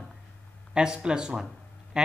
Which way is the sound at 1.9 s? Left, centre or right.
Centre.